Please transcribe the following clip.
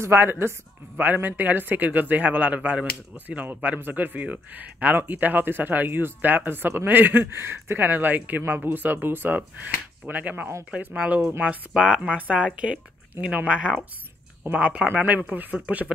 This vitamin thing, I just take it because they have a lot of vitamins. You know, vitamins are good for you. I don't eat that healthy, so I try to use that as a supplement to kind of like give my boost up. But when I get my own place, my spot, my sidekick, you know, my house or my apartment, I'm not even pushing for.